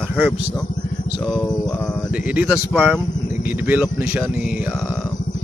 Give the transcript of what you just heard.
Herbs, no? So the Editha's Farm, gi-develop ni siya ni